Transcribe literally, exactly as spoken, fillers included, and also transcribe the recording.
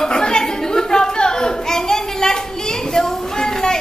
So that's a good problem. And then the lastly, the woman like.